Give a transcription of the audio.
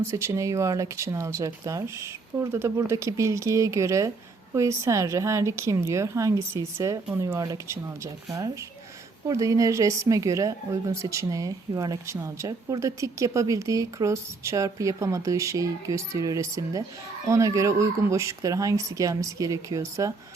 Seçeneği yuvarlak için alacaklar. Burada da buradaki bilgiye göre "Who is Henry?" Henry kim diyor. Hangisi ise onu yuvarlak için alacaklar. Burada yine resme göre uygun seçeneği yuvarlak için alacak. Burada tik yapabildiği, cross çarpı yapamadığı şeyi gösteriyor resimde. Ona göre uygun boşluklara hangisi gelmesi gerekiyorsa.